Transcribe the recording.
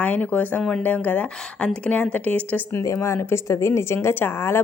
ఆయన కోసం వండాం కదా, అందుకనే అంత టేస్ట్ వస్తుందేమో అనిపిస్తుంది. నిజంగా చాలా.